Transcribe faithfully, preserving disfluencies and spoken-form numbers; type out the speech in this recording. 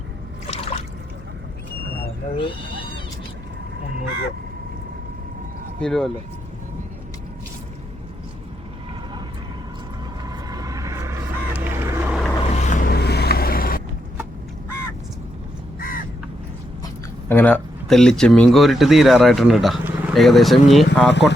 അത് മുന്നൂറ് രൂപ കിലോ അല്ലേ? അങ്ങനെ തെള്ളിച്ചെമ്മീൻ കോരിട്ട് തീരാറായിട്ടുണ്ട് കേട്ടോ. ഏകദേശം ഇനി ആ കൊട്ട.